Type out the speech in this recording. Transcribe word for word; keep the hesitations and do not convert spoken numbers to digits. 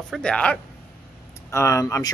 For that. Um, I'm sure.